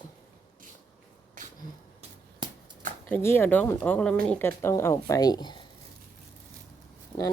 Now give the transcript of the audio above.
ขยี้เอาดอกมันออกแล้วมันนี่ก็ต้องเอาไป นั่น